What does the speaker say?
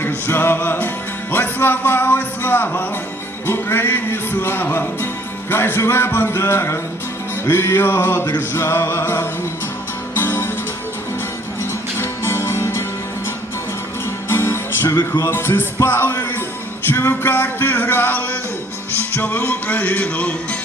Держава. Ой слава, Україні слава, хай живе Бандера і його держава. Чи ви, хлопці, спали, чи ви в карти грали, що ви Україну